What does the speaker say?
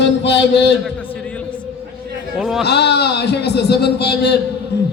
758। একটা সিরিয়াল। হ্যাঁ, এসে গেছে 758।